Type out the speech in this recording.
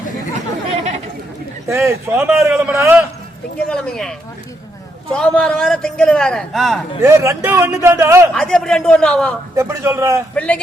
ஏய், சோமார கிழமைடா. திங்கக்கிழமைங்க. சோமாரம் வேற, திங்கள் வேற. ஏய், ரெண்டும் ஒண்ணு தான்டா. அது எப்படி ரெண்டு ஒண்ணு ஆகும்? எப்படி சொல்ற? பிள்ளைக்கு.